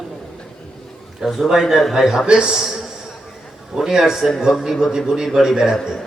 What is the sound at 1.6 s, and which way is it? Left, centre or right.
Speech, centre.